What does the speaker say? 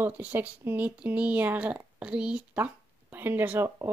46 99 Rita på händelser.